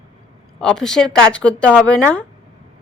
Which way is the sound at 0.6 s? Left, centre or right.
Centre.